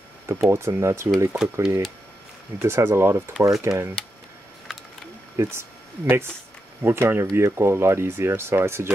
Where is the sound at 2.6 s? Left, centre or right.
Right.